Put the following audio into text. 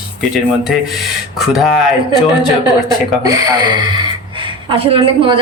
পেটের মধ্যে ক্ষুধায় চো চো করছে, কখন খাবো। আসলে অনেক মজা।